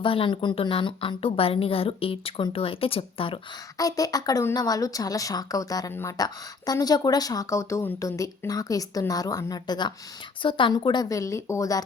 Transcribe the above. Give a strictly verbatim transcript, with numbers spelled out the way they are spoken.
ఇవ్వాలనుకుంటున్నాను అంటూ భరణి గారు ఏడ్చుకుంటూ అయితే చెప్తారు. అయితే అక్కడ ఉన్న వాళ్ళు చాలా షాక్ అవుతారనమాట. తనుజ కూడా షాక్ అవుతూ ఉంటుంది, నాకు ఇస్తున్నారు అన్నట్టుగా. సో తను కూడా వెళ్ళి ఓదార్.